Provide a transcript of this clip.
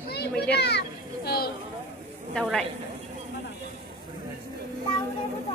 मैदेर। औ। दावराइ।